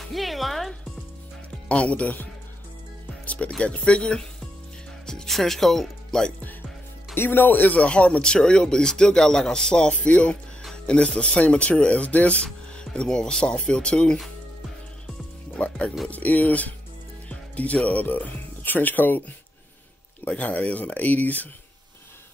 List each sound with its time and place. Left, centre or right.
0.0 s music: centre
1.7 s speech: left
3.1 s music: left
3.4 s speech: left
5.0 s music: centre
5.3 s speech: centre
7.2 s speech: left
7.9 s speech: left
12.7 s speech: left
15.5 s speech: left
16.1 s speech: left
17.8 s speech: left
20.2 s speech: left